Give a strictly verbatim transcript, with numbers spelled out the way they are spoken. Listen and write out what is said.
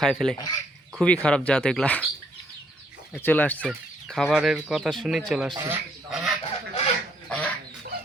খায় ফেলে, খুবই খারাপ জাত এগুলা। চলে আসছে, খাবারের কথা শুনেই চলে আসছে।